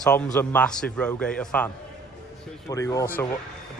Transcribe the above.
Tom's a massive Rogator fan, but he also